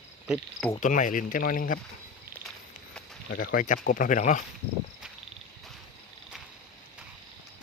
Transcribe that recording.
ไปปลูกต้นไม้เล่นจักหน่อยนึงครับ แล้วก็ค่อยจับกบเนาะพี่น้องเนาะ